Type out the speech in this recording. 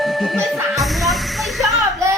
ผมให้3ครับไม่ชอบเลย